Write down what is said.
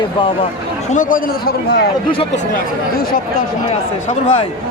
বাবা, সময় কয়দিন আছে সাগর ভাই? 2 সপ্তাহ সময় আছে। 2 সপ্তাহ সময় আছে। সাগর ভাই।